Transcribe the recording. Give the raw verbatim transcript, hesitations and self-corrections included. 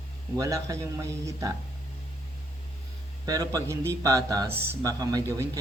Wala kayong mahihita. Pero pag hindi patas, baka may gawin kayo.